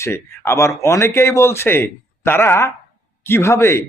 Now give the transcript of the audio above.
আবার অনেকেই বলছে তারা কিভাবে।